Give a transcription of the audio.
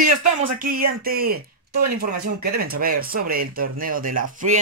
Y estamos aquí ante toda la información que deben saber sobre el torneo de la Free.